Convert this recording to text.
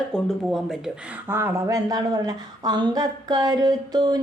കൊണ്ടുപോകാൻ പറ്റും. ആ അടവ് എന്താണ് പറയുന്നത്? അങ്കക്കരുത്തു.